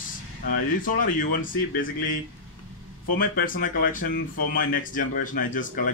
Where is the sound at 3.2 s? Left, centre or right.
Left.